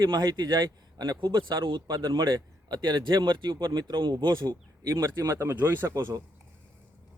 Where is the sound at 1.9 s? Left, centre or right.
Right.